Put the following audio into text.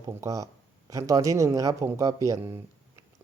ผมก็ขั้นตอนที่1นะครับ ผมก็เปลี่ยน